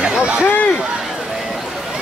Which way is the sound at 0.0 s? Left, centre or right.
Right.